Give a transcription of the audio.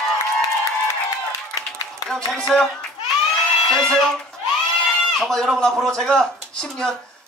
여러분 재밌어요? 재밌어요? 정말 여러분 앞으로 제가 10년.